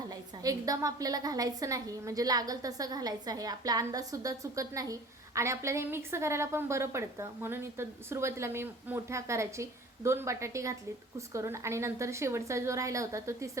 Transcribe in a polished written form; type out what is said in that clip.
घालायचं आहे. एकदम आपल्याला घालायचं नाही, म्हणजे लागल तसं घालायचं आहे. आपला अंदाजसुद्धा चुकत नाही आणि आपल्याला हे मिक्स करायला पण बरं पडतं. म्हणून इथं सुरुवातीला मी मोठ्या आकाराची 2 बटाटे घातलीत कुस्करून आणि नंतर शेवटचा जो राहिला होता तो तिसरा.